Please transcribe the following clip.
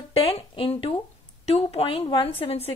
10 into 2.176.